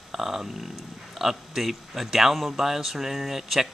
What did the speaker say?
Update, download BIOS from the internet, check